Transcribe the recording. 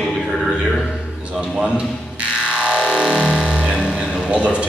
We heard earlier is on 1, and the Waldorf.